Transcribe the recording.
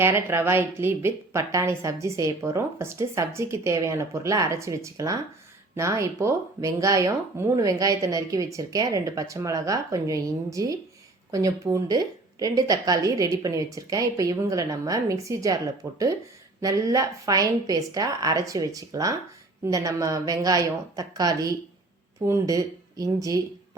Carrot rava idli with பட்டாணி சப்ஜி செய்ய போகிறோம். ஃபஸ்ட்டு சப்ஜிக்கு தேவையான பொருளை அரைச்சி வச்சுக்கலாம். நான் இப்போது வெங்காயம் 3 வெங்காயத்தை நறுக்கி வச்சுருக்கேன். 2 பச்சை மிளகா, கொஞ்சம் இஞ்சி, கொஞ்சம் பூண்டு, 2 தக்காளி ரெடி பண்ணி வச்சுருக்கேன். இப்போ இவங்களை நம்ம மிக்சி ஜாரில் போட்டு நல்லா ஃபைன் பேஸ்ட்டாக அரைச்சி வச்சுக்கலாம். இந்த நம்ம வெங்காயம், தக்காளி, பூண்டு, இஞ்சி,